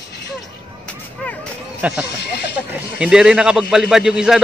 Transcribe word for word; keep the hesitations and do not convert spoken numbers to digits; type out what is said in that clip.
Hindi rin nakapagpalipad yung isa.